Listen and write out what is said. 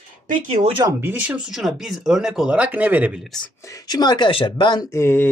Peki hocam bilişim suçuna biz örnek olarak ne verebiliriz? Şimdi arkadaşlar ben